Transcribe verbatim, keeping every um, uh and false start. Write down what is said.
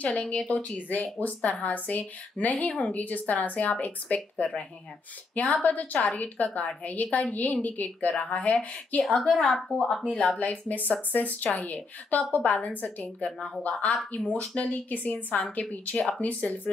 चलेंगे तो चीजें उस तरह से नहीं होंगी जिस तरह से आप एक्सपेक्ट कर रहे हैं। यहाँ पर जो चैरियट का कार्ड है, ये कार्ड ये इंडिकेट कर रहा है कि अगर आपको अपनी लव लाइफ में सक्सेस चाहिए तो आपको बैलेंस अटेन करना होगा। आप इमोशनली किसी इंसान के पीछे अपनी सेल्फ।